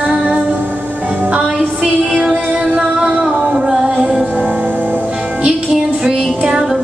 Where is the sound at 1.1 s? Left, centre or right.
Right.